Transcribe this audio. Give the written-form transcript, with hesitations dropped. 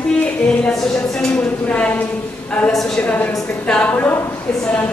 E le associazioni culturali alla Società dello Spettacolo che saranno